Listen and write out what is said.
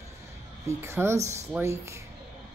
Because, like,